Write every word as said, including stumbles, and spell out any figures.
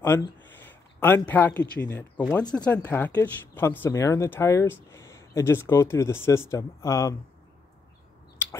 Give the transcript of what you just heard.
Un unpackaging it. But once it's unpackaged, pump some air in the tires and just go through the system. Um, I